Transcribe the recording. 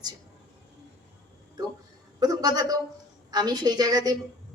তো প্রথম কথা তো আমি সেই জায়গাতে।